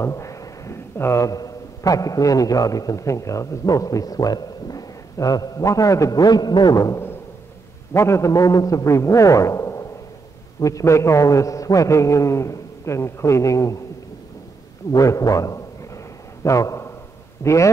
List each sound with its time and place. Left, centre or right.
0.0 s a sound: left
1.2 s a man's voice: left
7.9 s a man's voice: left
14.9 s a man's voice: left